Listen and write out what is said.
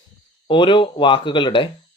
ഓരോ വാക്കുകളുടെ